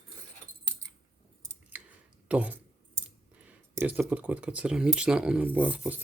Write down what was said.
To. Jest to podkładka ceramiczna, ona była w postaci.